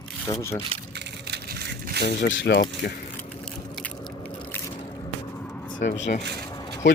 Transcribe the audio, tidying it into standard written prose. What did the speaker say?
Це вже шляпки. Це вже.